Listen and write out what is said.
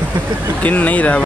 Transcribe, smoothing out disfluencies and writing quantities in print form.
गिन नहीं रहा।